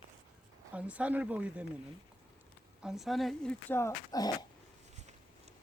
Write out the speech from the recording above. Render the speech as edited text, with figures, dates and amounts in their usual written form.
안산을 보게 되면은 안산의 일자.